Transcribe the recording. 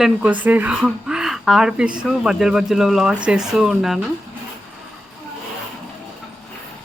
కొద్దిసేపు ఆడిపిస్తూ మధ్యలో మధ్యలో వ్లాగ్ చేస్తూ ఉన్నాను.